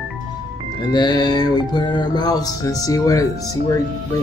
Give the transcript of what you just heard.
And then we put it in our mouths and see where it brings.